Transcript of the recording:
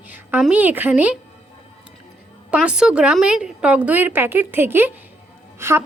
আমি এখানে 500 গ্রামের টক দইয়ের প্যাকেট থেকে হাফ